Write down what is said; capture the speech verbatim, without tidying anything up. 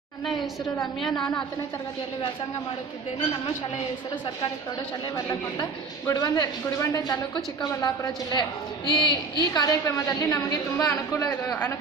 ನನ್ನ ಹೆಸರು ರಮ್ಯಾ. ನಾನು ಹತ್ತನೇ ತರಗತಿಯಲ್ಲಿ ವ್ಯಾಸಂಗ ಮಾಡುತ್ತಿದ್ದೇನೆ. ನಮ್ಮ ಶಾಲೆಯ ಹೆಸರು ಸರ್ಕಾರಿ ಪ್ರೌಢಶಾಲೆ ವರ್ಲಕೊಂಡ, ಗುಡಿಬಂಡೆ ಗುಡಿಬಂಡೆ ತಾಲೂಕು, ಚಿಕ್ಕಬಳ್ಳಾಪುರ ಜಿಲ್ಲೆ. ಈ ಈ ಕಾರ್ಯಕ್ರಮದಲ್ಲಿ ನಮಗೆ ತುಂಬ ಅನುಕೂಲ ಅನು.